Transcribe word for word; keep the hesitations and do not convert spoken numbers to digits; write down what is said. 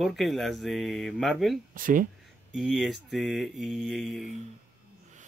Que las de Marvel. Sí. Y este, y, y